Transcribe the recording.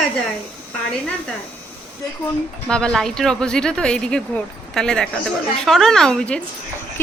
যায় পারে না তাই। দেখুন। বাবা লাইটের অপোজিটে তো, এইদিকে ঘোর, তাহলে দেখাতে পারবো। সরো না অভিজিৎ।